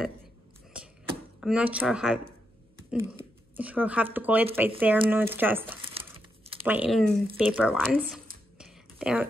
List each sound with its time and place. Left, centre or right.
1.4 s speech: centre
5.8 s crumpling: centre
6.6 s speech: centre
8.5 s a sound: centre